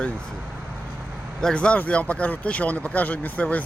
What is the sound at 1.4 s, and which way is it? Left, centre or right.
Speech, centre.